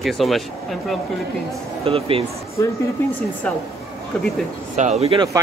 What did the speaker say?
You so much. I'm from Philippines. Philippines. We're in Philippines in South Cavite. So we're gonna find.